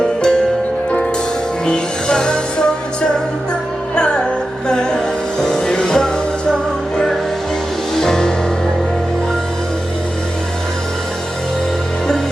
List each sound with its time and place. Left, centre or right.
0.0 s music: centre
1.6 s music: centre